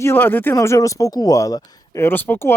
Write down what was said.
Діла, а дитина вже розпакувала. Розпакувала.